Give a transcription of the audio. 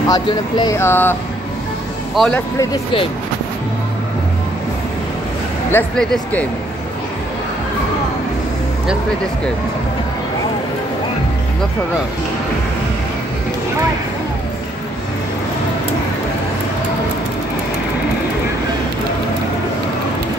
Do you wanna play, oh, let's play this game. Let's play this game. Let's play this game. Look at that.